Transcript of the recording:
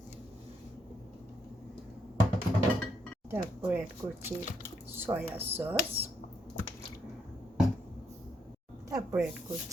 তারপর অ্যাড করছি soya sauce. তারপর অ্যাড করছি।